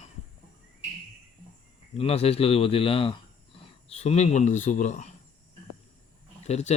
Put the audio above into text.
என்ன சைஸில் இருக்குது பார்த்தீங்களா? ஸ்விம்மிங் பண்ணுது சூப்பராக. தெரிச்சா.